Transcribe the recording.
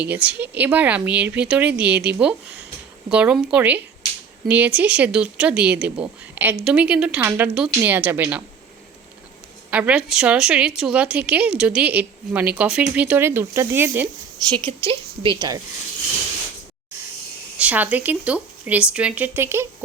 গেছি। এবার আমি এর ভিতরে দিয়ে দিব, গরম করে নিয়েছি সে দুধটা দিয়ে দেব। একদমই কিন্তু ঠান্ডার দুধ নেওয়া যাবে না। আপনারা সরাসরি চুলা থেকে যদি মানে কফির ভিতরে দুধটা দিয়ে দেন সেক্ষেত্রে বেটার। স্বাদে কিন্তু রেস্টুরেন্টের থেকে।